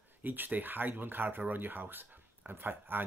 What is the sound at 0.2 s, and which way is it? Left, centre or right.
Speech, right.